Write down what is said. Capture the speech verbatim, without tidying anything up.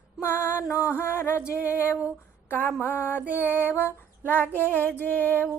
મનોહર જેવું, કામદેવ લાગે જેવું.